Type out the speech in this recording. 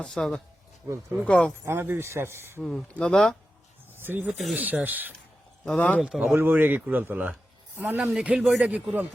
আচ্ছা, তুমি কও। অনাদি বিশ্বাস। দাদা? শ্রীপতি বিশ্বাস। দাদা? বাবুল বৈরাগী, কুড়ালতলা। আমার নাম নিখিল বৈরাগী, কুরল।